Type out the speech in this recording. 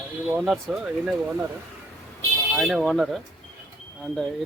ఈ ఓనర్స్, ఈయనే ఓనర్, ఆయనే ఓనర్. అండ్.